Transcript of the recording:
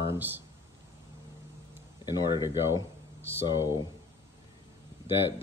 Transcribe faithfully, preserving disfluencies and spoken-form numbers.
Arms in order to go. So that.